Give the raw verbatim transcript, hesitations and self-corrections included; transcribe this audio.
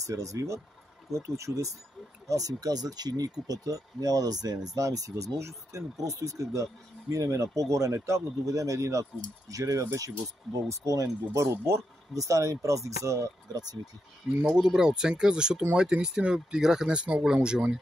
Се развиват, което е чудесно. Аз им казах, че ние купата няма да вземем. Знаем си възможностите, но просто исках да минем на по-горен етап, да доведем един, ако жеребия беше благосклонен, добър отбор, да стане един празник за град Симитли. Много добра оценка, защото младите наистина играха днес с много голямо желание.